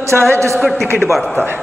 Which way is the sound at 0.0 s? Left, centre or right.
Right.